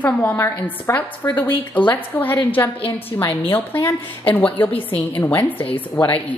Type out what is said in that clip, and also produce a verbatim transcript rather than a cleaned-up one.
From Walmart and Sprouts for the week. Let's go ahead and jump into my meal plan and what you'll be seeing in Wednesday's What I Eat.